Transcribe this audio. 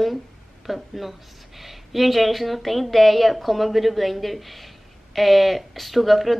Nossa. Gente, a gente não tem ideia como a Beautyblender suga produto.